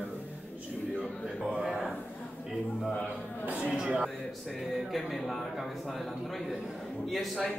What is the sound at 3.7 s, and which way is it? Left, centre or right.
A man's voice, centre.